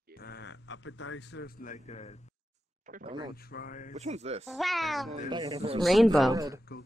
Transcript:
Appetizers like French fries. Which one's this? Wow. Rainbow.